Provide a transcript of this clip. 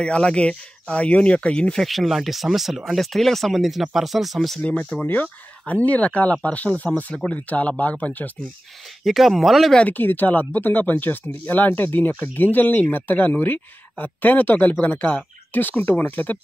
అలాగే యోని యొక్క ఇన్ఫెక్షన్ లాంటి సమస్యలు, అంటే స్త్రీలకు సంబంధించిన పర్సనల్ సమస్యలు ఏమైతే ఉన్నాయో అన్ని రకాల పర్సనల్ సమస్యలు కూడా ఇది చాలా బాగా పనిచేస్తుంది. ఇక మొలల వ్యాధికి ఇది చాలా అద్భుతంగా పనిచేస్తుంది. ఎలా అంటే దీని యొక్క గింజల్ని మెత్తగా నూరి తేనెతో కలిపి కనుక తీసుకుంటూ ఉన్నట్లయితే